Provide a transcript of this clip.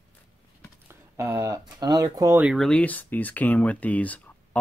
Another quality release. These came with these